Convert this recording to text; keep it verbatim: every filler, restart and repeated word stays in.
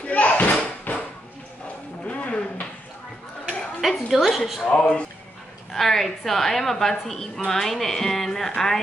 Mm. It's delicious. All right, so I am about to eat mine, and I